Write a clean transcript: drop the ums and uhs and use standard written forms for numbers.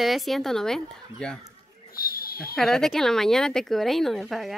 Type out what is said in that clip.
Debe 190. Ya. Acuérdate que en la mañana te cobré y no me pagaste.